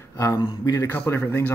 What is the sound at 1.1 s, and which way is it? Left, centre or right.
Speech, left.